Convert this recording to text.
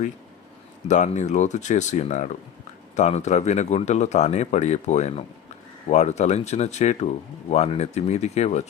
దాన్ని లోతు చేసి ఉన్నాడు. తాను త్రవ్విన గుంటలో తానే పడిపోయెను. వాడు తలంచిన చేటు వాని నెత్తిమీదికే వచ్చు.